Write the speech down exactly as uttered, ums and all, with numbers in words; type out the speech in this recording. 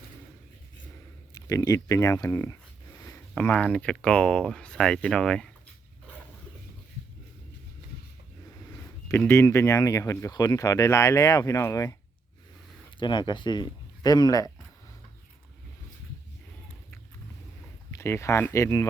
เป็นอิฐเป็นหยังเพิ่น เอามานี่ก็ก่อใส่พี่น้องเอ้ย เป็นดินเป็นหยังนี่ก็เพิ่นก็ค้นเขาได้หลายแล้วพี่น้องเอ้ย จังหน่อยก็สิเต็มแหละ เทคานเอ็น